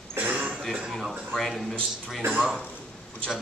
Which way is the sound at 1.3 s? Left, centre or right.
Centre.